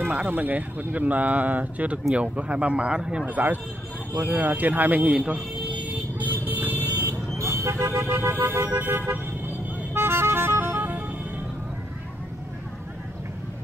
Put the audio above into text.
Mã thôi mọi người, vẫn còn chưa được nhiều, có 2-3 mã thôi, nhưng mà giá có trên 20.000 thôi.